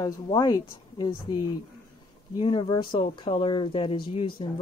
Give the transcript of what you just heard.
White is the universal color that is used in